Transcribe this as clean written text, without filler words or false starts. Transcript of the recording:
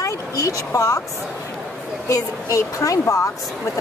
Each box is a pine box with a